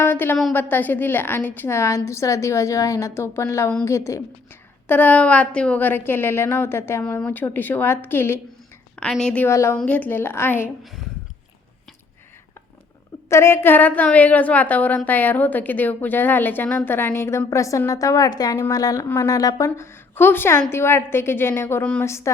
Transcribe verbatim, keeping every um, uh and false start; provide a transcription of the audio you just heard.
तिला मग बत्ताशे दिले आणि दुसरा दिवा जो आहे ना तो पण लावून घेते. तर वाती वगैरे केलेल्या नव्हत्या, त्यामुळे मग छोटीशी वात केली आणि दिवा लावून घेतलेला आहे. तर एक घरात वेगळंच वातावरण तयार होतं की देवपूजा झाल्याच्या नंतर आणि एकदम प्रसन्नता वाटते आणि मला मनाला पण खूप शांती वाटते की जेणेकरून मस्त.